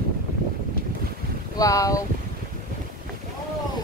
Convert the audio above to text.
Wow.